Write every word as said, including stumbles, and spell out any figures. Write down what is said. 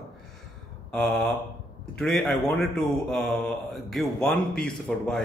Uh, today I wanted to uh, give one piece of advice.